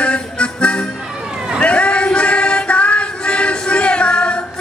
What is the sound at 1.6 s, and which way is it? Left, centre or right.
Music, left.